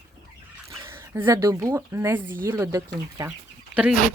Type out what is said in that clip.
За добу не з'їло до кінця. 3